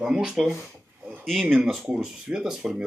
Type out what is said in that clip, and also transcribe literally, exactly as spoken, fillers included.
Потому что именно скоростью света сформировался.